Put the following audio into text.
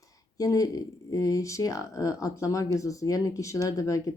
Yani şey atlama gözüsü. Yani kişiler de belki.